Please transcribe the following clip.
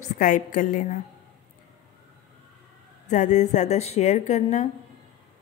Subscribe कर लेना, ज़्यादा से ज़्यादा शेयर करना।